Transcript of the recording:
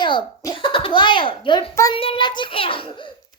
좋아요 10번 눌러주세요.